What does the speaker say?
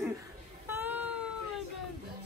Oh my God.